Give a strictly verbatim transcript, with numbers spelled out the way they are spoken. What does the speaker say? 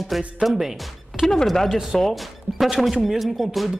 três também, que na verdade é só praticamente o mesmo controle do